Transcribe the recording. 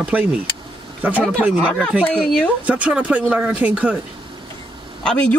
Play me. Stop trying to play me like I can't cut. You. Stop trying to play me like I can't cut. I mean, you.